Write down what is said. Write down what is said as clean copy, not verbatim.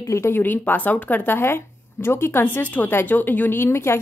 Litre urine pass out करता है, जो कि कंसिस्ट होता है, जो यूरिन में क्या।